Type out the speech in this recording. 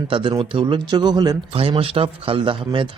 তাদের মধ্যে উল্লেখযোগ্য হলেন ফাহিম আশরাফ, খালেদ আহমেদ,